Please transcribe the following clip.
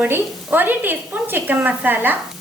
പൊടി, 1 teaspoon chicken masala.